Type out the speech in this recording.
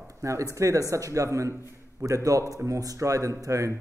Now, it's clear that such a government would adopt a more strident tone.